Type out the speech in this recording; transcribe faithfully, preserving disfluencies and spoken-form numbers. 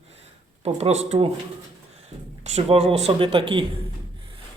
Po prostu przywożą sobie taki.